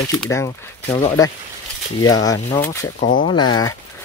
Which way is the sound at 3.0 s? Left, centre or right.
Left.